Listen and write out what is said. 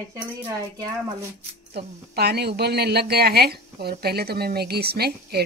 चल ही रहा है क्या मालूम। तो पानी उबलने लग गया है और पहले तो मैं मैगी इसमें ऐड।